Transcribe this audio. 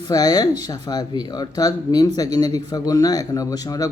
ইকফায়ে শাফাবি, অর্থাৎ মিম সাকিনের ইকফা গুন্না। এখানে অবশ্যই আমরা।